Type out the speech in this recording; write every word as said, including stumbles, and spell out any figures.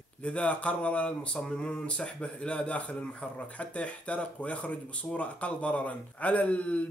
لذا قرر المصممون سحبه إلى داخل المحرك حتى يحترق ويخرج بصورة أقل ضررا على.